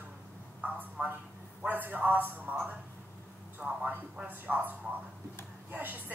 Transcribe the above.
Ask money? What does she ask her mother? To her money? What does she ask her mother? Yeah, she said.